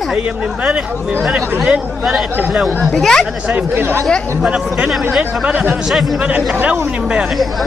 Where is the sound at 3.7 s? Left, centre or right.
Right.